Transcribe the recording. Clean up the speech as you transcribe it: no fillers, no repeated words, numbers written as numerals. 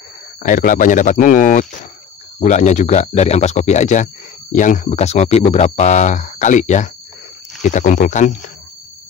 Air kelapanya dapat mungut, gulanya juga dari ampas kopi aja yang bekas ngopi beberapa kali ya. Kita kumpulkan.